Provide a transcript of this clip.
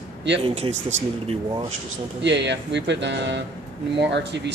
Yep. In case this needed to be washed or something? Yeah. We put more RTV